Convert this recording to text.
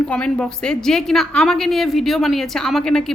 Comment বক্সে, যে কিনা আমাকে নিয়ে ভিডিও বানিয়েছে, আমাকে নাকি।